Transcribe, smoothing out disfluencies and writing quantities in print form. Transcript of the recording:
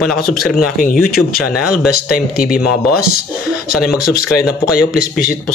Nakasubscribe ng aking YouTube channel, Best Time TV mga boss. Sana mag-subscribe na po kayo. Please visit po.